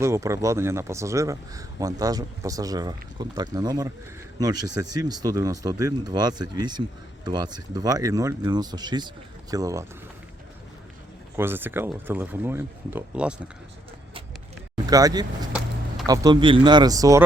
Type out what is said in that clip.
Можливо переобладнання на пасажира, вантажу пасажира. Контактний номер 067 191 28 20 2,0 96 кВт. Кого зацікавило, телефонуємо до власника. Каді. Автомобіль на ресорах.